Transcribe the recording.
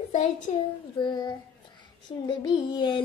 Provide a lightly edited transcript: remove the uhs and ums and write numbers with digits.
Açıldı. Şimdi bir yiyelim.